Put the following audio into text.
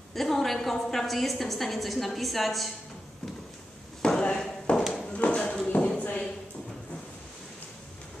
Lewą ręką wprawdzie jestem w stanie coś napisać, ale wygląda to mniej więcej.